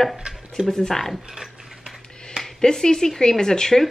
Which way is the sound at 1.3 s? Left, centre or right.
Centre.